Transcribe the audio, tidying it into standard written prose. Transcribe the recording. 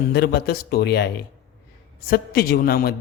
संदर्भातच स्टोरी आहे. सत्य जीवनामध्ये.